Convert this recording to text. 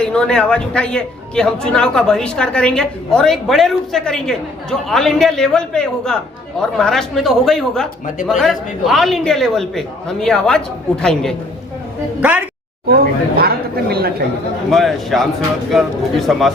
इन्होंने आवाज उठाई है कि हम चुनाव का बहिष्कार करेंगे और एक बड़े रूप से करेंगे जो all India level पे होगा और महाराष्ट्र में तो होगा ही होगा, मगर all India level पे हम ये आवाज उठाएंगे। को भारत रत्न मिलना चाहिए। मैं श्याम सेवतकर, धोबी समाज।